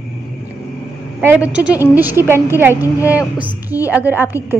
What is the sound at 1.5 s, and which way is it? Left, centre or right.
A woman's voice, centre.